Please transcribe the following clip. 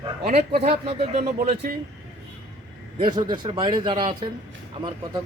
অনেক কথা আপনাদের জন্য বলেছি। দেশ ও দেশের বাইরে যারা আছেন আমার কথা।